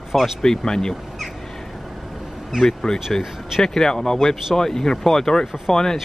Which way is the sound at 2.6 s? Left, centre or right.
Centre.